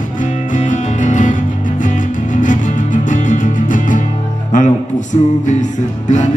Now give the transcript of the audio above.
Alors pour sauver cette planète.